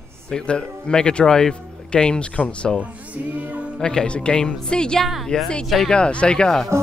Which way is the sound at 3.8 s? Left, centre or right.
Centre.